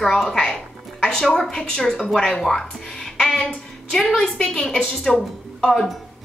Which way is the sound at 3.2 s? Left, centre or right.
Centre.